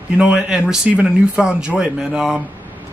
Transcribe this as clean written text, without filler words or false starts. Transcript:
You know, and receiving a newfound joy, man.